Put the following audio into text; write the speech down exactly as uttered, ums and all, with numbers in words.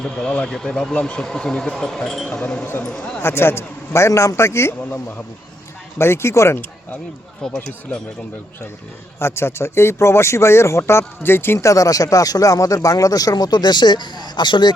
বলা লাগে, তাই ভাবলাম সব কিছু নিজেরটা থাক, সাজানো গোছানো। আচ্ছা আচ্ছা, ভাইয়ের নামটা কি? আমার নাম মাহবুব। ভাই কি করেন? আমি প্রবাসী ছিলাম, এখন ব্যবসা করি। আচ্ছা আচ্ছা, এই প্রবাসী ভাইয়ের হঠাৎ যে চিন্তাধারা, সেটা আসলে আমাদের বাংলাদেশের মতো দেশে আসলে।